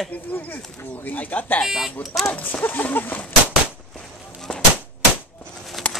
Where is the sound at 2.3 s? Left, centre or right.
Left.